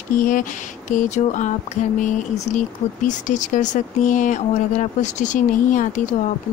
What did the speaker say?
की है कि जो आप घर में इजीली खुद भी स्टिच कर सकती हैं और अगर आपको स्टिचिंग नहीं आती तो आप।